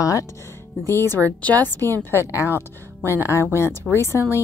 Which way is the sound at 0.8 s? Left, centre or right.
Left.